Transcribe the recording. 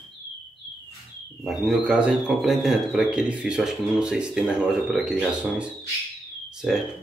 Mas no meu caso a gente compra na internet, por aqui é difícil, acho que não sei se tem nas lojas por aqui de rações, certo?